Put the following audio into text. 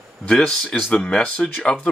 This is the message of the